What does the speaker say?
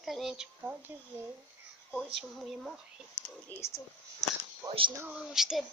Que a gente pode ver, hoje mulher morrer, por isso hoje não vamos ter.